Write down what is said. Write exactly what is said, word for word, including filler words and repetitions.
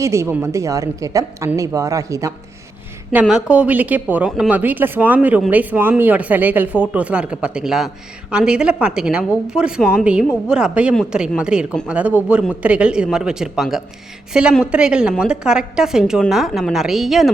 தெய்வம் வந்து யாருன்னு கேட்டால் அன்னை வாராகி தான். நம்ம கோவிலுக்கே போகிறோம், நம்ம வீட்டில் சுவாமி ரூம்லேயே சுவாமியோட சிலைகள் ஃபோட்டோஸ்லாம் இருக்குது பார்த்தீங்களா? அந்த இதில் பார்த்தீங்கன்னா ஒவ்வொரு சுவாமியும் ஒவ்வொரு அபய முத்திரை மாதிரி இருக்கும். அதாவது ஒவ்வொரு முத்திரைகள் இது மாதிரி வச்சுருப்பாங்க. சில முத்திரைகள் நம்ம வந்து கரெக்டாக செஞ்சோன்னா நம்ம நிறைய அந்த